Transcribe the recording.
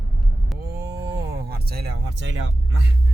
โอ้ ฮอดไสแล้ว ฮอดไสแล้ว มา